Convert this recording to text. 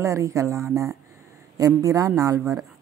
எம்பிரான் நால்வர்.